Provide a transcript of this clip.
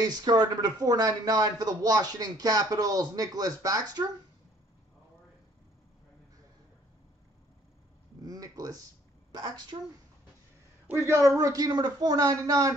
Base card number to 499 for the Washington Capitals, Nicklas Backstrom. Nicklas Backstrom. We've got a rookie number to 499.